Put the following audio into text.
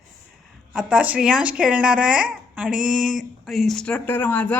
आता श्रेयांश खेळणार आहे आणि इन्स्ट्रक्टर माझा.